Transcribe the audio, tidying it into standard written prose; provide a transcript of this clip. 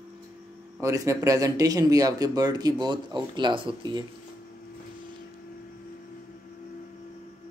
और इसमें प्रेजेंटेशन भी आपके बर्ड की बहुत आउट क्लास होती है।